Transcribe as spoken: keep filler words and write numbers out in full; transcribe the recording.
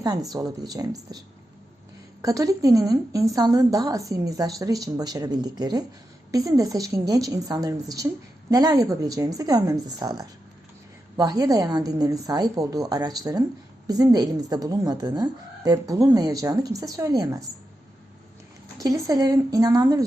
Efendisi olabileceğimizdir. Katolik dininin insanlığın daha asil mizaçları için başarabildikleri, bizim de seçkin genç insanlarımız için neler yapabileceğimizi görmemizi sağlar. Vahye dayanan dinlerin sahip olduğu araçların bizim de elimizde bulunmadığını ve bulunmayacağını kimse söyleyemez. Kiliselerin inananlar